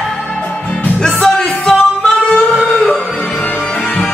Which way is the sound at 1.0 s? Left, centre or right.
Centre.